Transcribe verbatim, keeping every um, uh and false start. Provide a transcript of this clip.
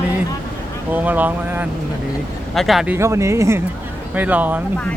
นี่โอมาร้องมาอันวันนี้ อากาศดีครับวันนี้ ไม่ร้อน